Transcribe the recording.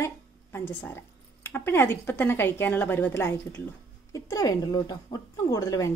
പഞ്ചസാര. അപ്പോഴേ അതിപ്പം തന്നെ കഴിക്കാനുള്ള പരുവത്തിലായി കിട്ടുള്ളൂ. ഇത്രേ വേണ്ടുള്ളൂ കേട്ടോ, ഒട്ടും കൂടുതൽ വേണ്ട.